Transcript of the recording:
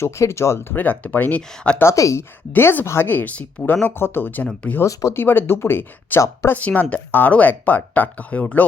চোখের জল ধরে রাখতে পারেনি। আর তাতেই দেশভাগের সেই পুরানো ক্ষত যেন বৃহস্পতিবারের দুপুরে চাপড়া সীমান্তে আরও একবার টাটকা হয়ে উঠল।